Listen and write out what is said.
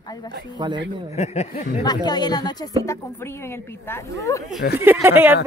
Algo así. ¿Cuál es el miedo? Más que hoy en la nochecita con frío en el pital.